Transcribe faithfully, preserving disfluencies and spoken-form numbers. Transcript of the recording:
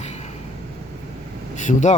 Сюди.